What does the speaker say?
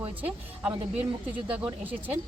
হয়েছে। আমাদের বীর মুক্তিযোদ্ধাগণ এসেছেন।